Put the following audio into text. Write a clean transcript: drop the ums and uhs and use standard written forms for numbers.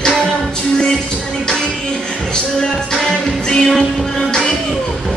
Now what you ladies trying to get in? Extra large magnum, the only one I'm getting.